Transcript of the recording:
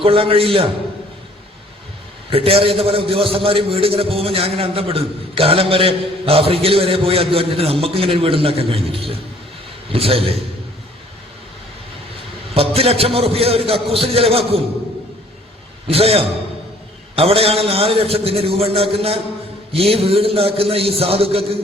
ഉൾക്കൊള്ളാൻ കഴിയില്ല. റിട്ടയർ ചെയ്ത പല ഉദ്യോഗസ്ഥന്മാരും വീട് ഇങ്ങനെ പോകുമ്പോൾ ഞാൻ ഇങ്ങനെ അന്തപ്പെടും. കാലം വരെ ആഫ്രിക്കയിൽ വരെ പോയി അധ്വാനിച്ചിട്ട് നമുക്കിങ്ങനെ ഒരു വീടുണ്ടാക്കാൻ കഴിഞ്ഞിട്ടില്ല. മനസ്സിലായില്ലേ? 10 ലക്ഷം റുപ്യ ഒരു കക്കൂസിന് ചെലവാക്കും. മനസ്സിലായോ? അവിടെയാണ് 4 ലക്ഷത്തിന് രൂപ ഉണ്ടാക്കുന്ന ഈ വീടുണ്ടാക്കുന്ന ഈ സാധുക്കൾക്ക്.